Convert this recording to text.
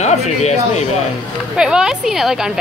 Option if you ask me, but Right, well, I've seen it like on.